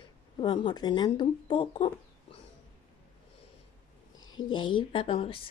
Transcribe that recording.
Vamos ordenando un poco. Y ahí vamos.